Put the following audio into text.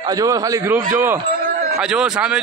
આ જોવો, ખાલી ગ્રુપ જોવો, આ જોવો સામે.